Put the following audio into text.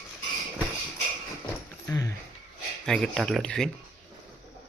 बॅगेत टाकला टिफिन.